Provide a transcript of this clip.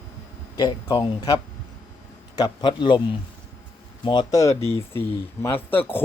แกะกล่องครับ กับพัดลม มอเตอร์ DC Master.